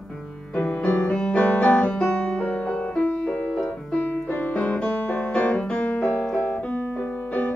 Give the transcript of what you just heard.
(no speech)